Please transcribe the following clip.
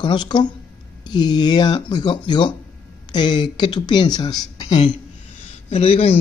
Conozco y ella me dijo, ¿qué tú piensas? Me lo dijo en